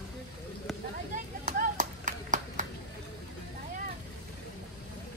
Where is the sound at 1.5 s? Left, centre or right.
Right.